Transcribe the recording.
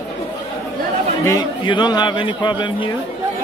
You don't have any problem here?